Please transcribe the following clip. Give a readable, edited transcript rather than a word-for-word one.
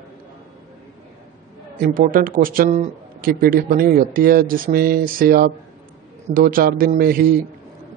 Important question की PDF बनी हुई होती है, जिसमें से आप 2-4 दिन में ही।